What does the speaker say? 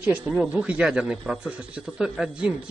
Учесть, что у него двухъядерный процессор с частотой 1